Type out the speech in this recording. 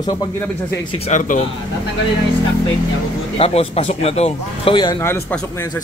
So pag ginabit sa CX-6R to, Tatanggalin ang stock plate niya, hugutin. Tapos pasok na to. So yan, halos pasok na yan sa